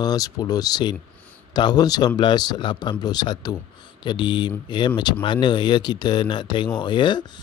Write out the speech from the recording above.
10 sen tahun 1981. Jadi ya, macam mana ya kita nak tengok ya.